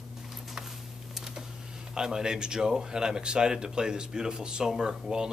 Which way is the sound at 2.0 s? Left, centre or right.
Centre.